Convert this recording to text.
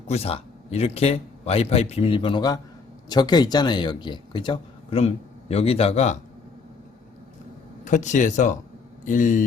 694 이렇게 와이파이 비밀번호가 적혀 있잖아요, 여기에. 그죠? 그럼 여기다가 터치해서 1,